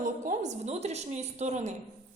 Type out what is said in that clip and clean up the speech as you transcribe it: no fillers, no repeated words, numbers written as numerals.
Молоком з внутрішньої сторони.